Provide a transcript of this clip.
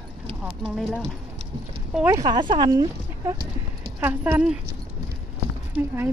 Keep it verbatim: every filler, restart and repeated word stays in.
ทางออกตรงนี้แล้ว โอ้ยขาสั่น ขาสั่น ไม่ไหว